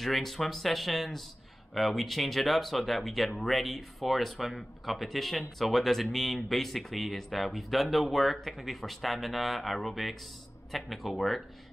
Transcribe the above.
During swim sessions, we change it up so that we get ready for the swim competition. So what does it mean basically is that we've done the work technically for stamina, aerobics, technical work.